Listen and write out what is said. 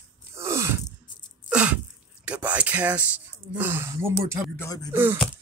Goodbye, Cass. No, one more time you die, baby.